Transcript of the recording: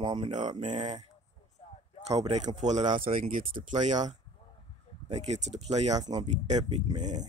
Warming up, man. Hope they can pull it out so they can get to the playoff. They get to the playoff, gonna be epic, man.